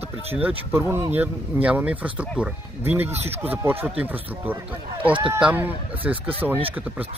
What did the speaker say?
Причина е, че първо ние нямаме инфраструктура. Винаги всичко започва от инфраструктурата. Още там се е скъсала нишката през